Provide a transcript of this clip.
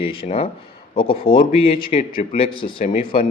చేసిన ఒక 4 BHK triplex semi.